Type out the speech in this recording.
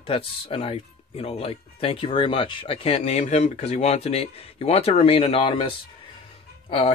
And I, you know, like, thank you very much. I can't name him because he wanted to remain anonymous.